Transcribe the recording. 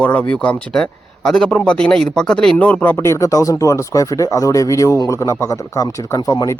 ஓரளவு வியூ காமிச்சிட்டேன். அதுக்கப்புறம் பார்த்தீங்கன்னா இது பக்கத்தில் இன்னொரு ப்ராப்பர்ட்டி இருக்குது, 1200 ஸ்கொயர் ஃபீட். அதோடைய வீடியோவும் உங்களுக்கு நான் பக்கத்தில் காமிச்சிட்டு கன்ஃபார்ம் பண்ணிட்டு.